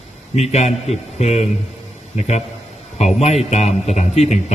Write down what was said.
มีการจุดเพลิง นะครับ เผาไหม้ตามสถานที่ต่างๆ